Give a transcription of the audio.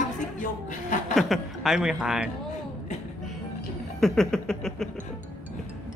Xích dục. 22.